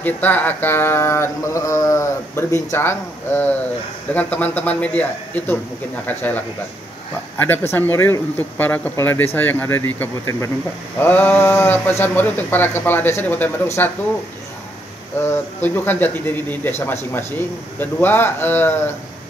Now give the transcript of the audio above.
Kita akan berbincang dengan teman-teman media. Itu mungkin yang akan saya lakukan. Pak, ada pesan moral untuk para kepala desa yang ada di Kabupaten Bandung, Pak? Pesan moral untuk para kepala desa di Kabupaten Bandung, satu, tunjukkan jati diri di desa masing-masing. Kedua,